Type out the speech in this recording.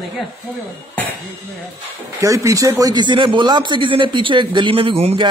क्या पीछे कोई किसी ने बोला आपसे, किसी ने पीछे गली में भी घूम के?